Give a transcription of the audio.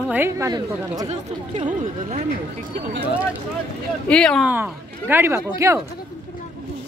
है बालेनको काम चाहिँ। ए अँ गाडी भएको क्या हो?